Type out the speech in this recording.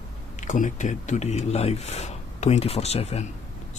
Connected to the live 24/7.